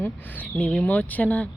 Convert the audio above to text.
నీ విమోచన.